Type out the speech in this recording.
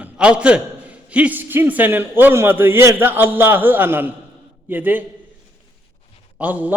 6. Hiç kimsenin olmadığı yerde Allah'ı anan. 7. Allah.